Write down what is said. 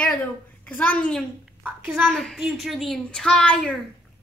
Though, cause I'm the future the entire.